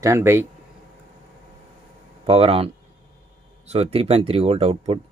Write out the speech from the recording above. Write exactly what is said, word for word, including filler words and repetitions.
Stand by power on so three point three volt output.